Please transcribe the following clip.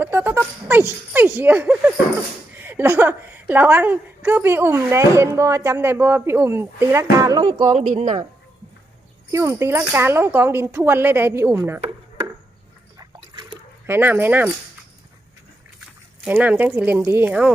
โตโตโต ติช ติช ระวัง คือพี่อุ่มได้ เห็นบ่ จำได้บ่ พี่อุ่มตีลังกาลงกองดินน่ะ พี่อุ่มตีลังกาลงกองดินทวนเลยได้พี่อุ่มน่ะ ให้น้ำ ให้น้ำ ให้น้ำจั่งสิเล่นดี เอ้า